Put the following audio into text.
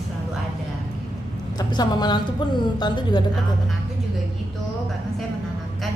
Selalu ada. Tapi sama menantu pun tante juga dekat ya? Sama menantu juga gitu, karena saya menanamkan.